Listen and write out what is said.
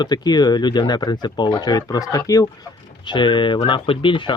Такі людям не принципово, чи від простаків, чи вона хоч більша.